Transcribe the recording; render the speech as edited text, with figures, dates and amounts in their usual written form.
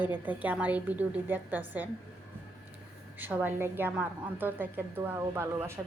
বাইরে থেকে আমার এই ভিডিওটি দেখতেছেন, সবার লাগে আমার অন্তর থেকে দোয়া ও ভালোবাসা।